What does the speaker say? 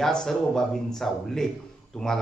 या सर्व बाबींचा उल्लेख तुम्हाला.